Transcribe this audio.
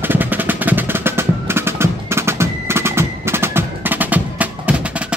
(no speech)